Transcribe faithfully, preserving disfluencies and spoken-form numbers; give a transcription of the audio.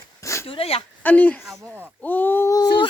จุดได้ยัง อันนี้ เอาบ่ออก โอ้